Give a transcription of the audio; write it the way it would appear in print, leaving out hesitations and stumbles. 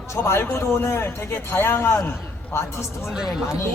저 말고도 오늘 되게 다양한 아티스트 분들 많이.